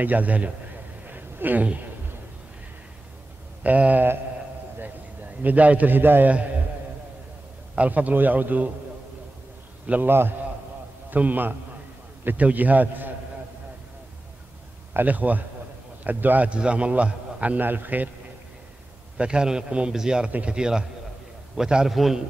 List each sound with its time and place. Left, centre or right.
0.0 s a man's voice: right
1.0 s a sound: right
3.6 s a man's voice: right
4.7 s a sound: right
7.7 s a man's voice: right
10.0 s a man's voice: right
11.1 s a man's voice: right
15.0 s a man's voice: right
16.4 s a man's voice: right
19.1 s a man's voice: centre
20.2 s a man's voice: right
20.5 s a man's voice: centre